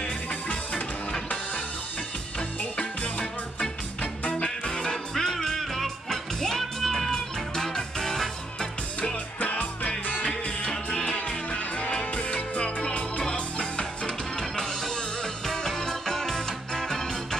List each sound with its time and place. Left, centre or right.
0.0 s music: left
2.8 s music: left
5.1 s music: centre
9.4 s music: left
10.7 s music: centre
13.2 s music: centre